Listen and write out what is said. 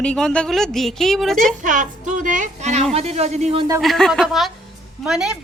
রজনীগন্ধাগুলো দেখেই বলেছে স্বাস্থ্য দেখ, আর আমাদের রজনীগন্ধাগুলোর কথা ভাব, মানে।